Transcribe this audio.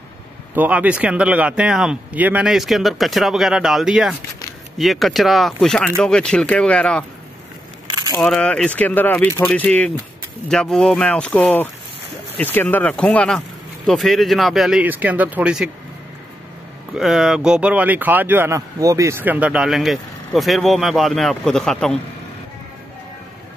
तो अब इसके अंदर लगाते हैं हम। ये मैंने इसके अंदर कचरा वगैरह डाल दिया, ये कचरा, कुछ अंडों के छिलके वगैरह, और इसके अंदर अभी थोड़ी सी जब वो मैं उसको इसके अंदर रखूँगा ना तो फिर जनाब अली इसके अंदर थोड़ी सी गोबर वाली खाद जो है ना वो भी इसके अंदर डालेंगे, तो फिर वो मैं बाद में आपको दिखाता हूँ।